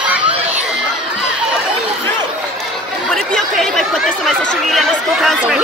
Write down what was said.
Would it be okay if I put this on my social media and the school counselor?